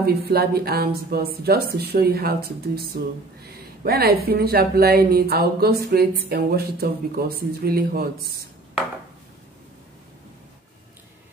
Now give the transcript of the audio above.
A flabby arms, but just to show you how to do so. When I finish applying it, I'll go straight and wash it off because it's really hot.